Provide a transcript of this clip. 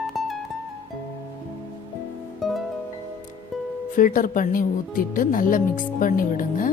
Filter பண்ணி ஊற்றிட்டு நல்லா மிக்ஸ் பண்ணி விடுங்க.